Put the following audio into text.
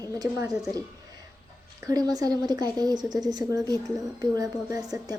म्हणजे माझं तरी. खडे मसाल्यामध्ये काय काय घ्यायचं होतं ते सगळं घेतलं. पिवळ्या बॉब्या असतात त्या.